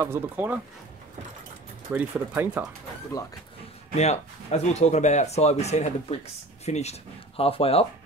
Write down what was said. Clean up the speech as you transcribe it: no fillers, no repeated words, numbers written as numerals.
Covers all the corner. Ready for the painter. Good luck. Now, as we were talking about outside, we've seen how the bricks finished halfway up.